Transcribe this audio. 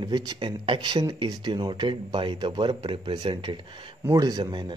Which an action is denoted by the verb represented. Mood is a manner.